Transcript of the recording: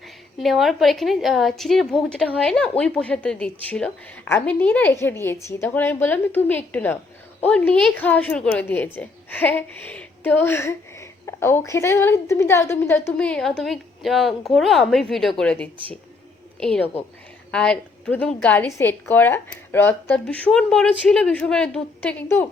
নেওয়ার পর এখানে চিড়ের ভোগ যেটা হয় না, ওই প্রসাদটা দিচ্ছিল। আমি নিয়ে না রেখে দিয়েছি। তখন আমি বললাম তুমি একটু নাও, ও নিয়েই খাওয়া শুরু করে দিয়েছে। হ্যাঁ, তো ও খেতে খেতে বলে তুমি দাও, তুমি দাও, তুমি তুমি ঘোরো, আমি ভিডিও করে দিচ্ছি, এইরকম। আর প্রথম গাড়ি সেট করা, রথটা ভীষণ বড় ছিল, ভীষণ মানে দূর থেকে একদম।